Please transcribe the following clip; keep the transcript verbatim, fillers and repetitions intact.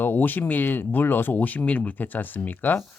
오십 밀리리터 물 넣어서 오십 밀리리터 묽혔지 않습니까?